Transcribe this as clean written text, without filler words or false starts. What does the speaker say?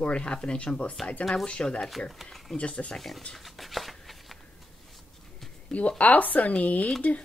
Score to half an inch on both sides, and I will show that here in just a second. You will also need